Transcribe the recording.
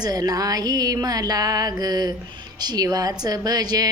नाही मला ग, शिवाचं भजन.